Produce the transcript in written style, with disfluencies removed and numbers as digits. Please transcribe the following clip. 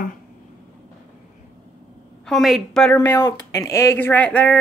Homemade buttermilk and eggs right there.